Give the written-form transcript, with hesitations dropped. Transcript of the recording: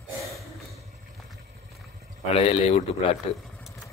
பழைய layout plot.